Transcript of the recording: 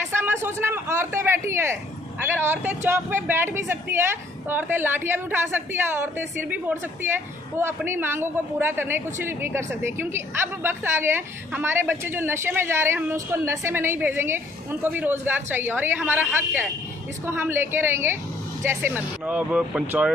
ऐसा मत सोचना हम औरतें बैठी है, अगर औरतें चौक पे बैठ भी सकती है तो औरतें लाठियां भी उठा सकती है, औरतें सिर भी फोड़ सकती है, वो अपनी मांगों को पूरा करने कुछ भी कर सकती है। क्योंकि अब वक्त आ गया है, हमारे बच्चे जो नशे में जा रहे हैं हम उसको नशे में नहीं भेजेंगे, उनको भी रोजगार चाहिए और ये हमारा हक है, इसको हम लेके रहेंगे जैसे मर्जी। जनाब पंचायत।